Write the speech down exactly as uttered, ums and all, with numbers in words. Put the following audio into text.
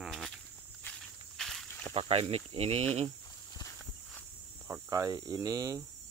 Nah, kita pakai mic ini, pakai ini.